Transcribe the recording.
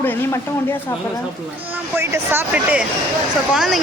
நீ மட்டும் ஒண்டியாக சாப்பிட்ற. எல்லாம் போயிட்டு சாப்பிட்டுட்டு, ஸோ குழந்தைங்க.